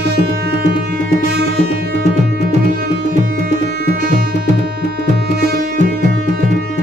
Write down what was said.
(no speech)